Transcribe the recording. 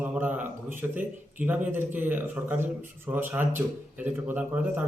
আমরা ভবিষ্যতে কীভাবে এদেরকে সরকারি সাহায্য এদেরকে প্রদান করা যায় তার।